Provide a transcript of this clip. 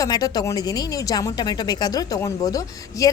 Tomato ತೊಗೊಂಡಿದ್ದೀನಿ, ನೀವು jamun tomato ಬೇಕಾದರೂ ತೊಗೊಳ್ಬೋದು.